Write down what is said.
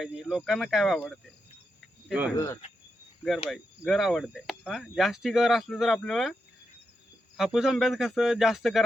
पाहिजे? लोकांना काय आवडते ते सांगा. गर पाहिजे, गर आवडते. हा, जास्ती गर असलं तर आपल्याला हापूस आंब्याचं कसं जास्त गर.